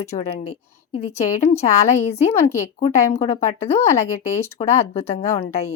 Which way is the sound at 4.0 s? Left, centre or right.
Centre.